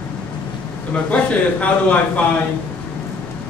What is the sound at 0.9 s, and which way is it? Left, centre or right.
A man's voice, centre.